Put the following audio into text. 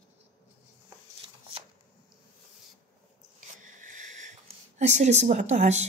هسه ال17.